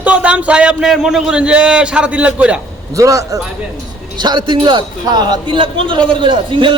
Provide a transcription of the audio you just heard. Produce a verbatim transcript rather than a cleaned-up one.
তো দাম চাই আপনার মনে করেন যে সাড়ে তিন লাখ কইরা। জোড়া সাড়ে তিন লাখ। হ্যাঁ হ্যাঁ, তিন লাখ পঞ্চাশ হাজার কইরা সিঙ্গেল।